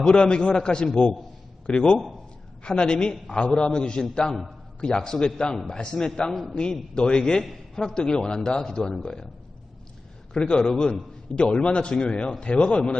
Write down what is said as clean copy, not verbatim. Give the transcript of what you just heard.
아브라함에게 허락하신 복, 그리고 하나님이 아브라함에게 주신 땅, 그 약속의 땅, 말씀의 땅이 너에게 허락되기를 원한다 기도하는 거예요. 그러니까 여러분, 이게 얼마나 중요해요. 대화가 얼마나.